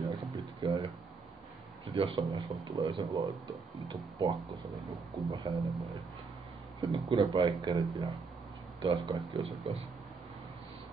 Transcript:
Aika pitkään ja sitten jossain vaiheessa vaan tulee se olo, että nyt on pakko saada nukkua vähän enemmän. Ja sitten nukkuu ne päikkärit ja taas kaikki on sekaisin.